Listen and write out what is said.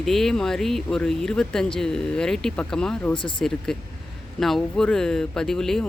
இதே மாதிரி ஒரு 25 வெரைட்டி பக்கமாக ரோசஸ் இருக்குது. நான் ஒவ்வொரு பதிவுலேயும்.